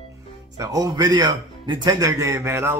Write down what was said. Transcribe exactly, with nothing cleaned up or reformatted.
It's the old video Nintendo game, man. I